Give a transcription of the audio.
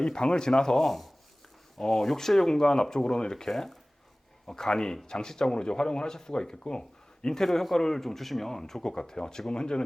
이 방을 지나서 욕실 공간 앞쪽으로는 이렇게 간이 장식장으로 이제 활용을 하실 수가 있겠고, 인테리어 효과를 좀 주시면 좋을 것 같아요. 지금 현재는.